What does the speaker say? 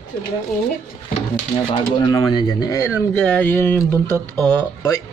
Sobrang init. Tinatago na naman niya dyan. Eh, alam ga, yun yung buntot. Oh, oy.